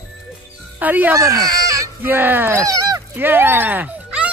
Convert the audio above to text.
Hurry up. Yeah. Yeah.